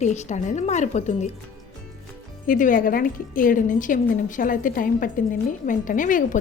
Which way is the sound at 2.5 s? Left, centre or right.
Left.